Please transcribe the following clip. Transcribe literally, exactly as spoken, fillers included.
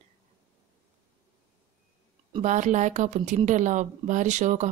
ಬಾರಿ ಲಾಯ್ಕ್ ಆಪುಂಡು ತಿಂಡ್ರೆಲ ಬಾರಿ ಶೋಕು.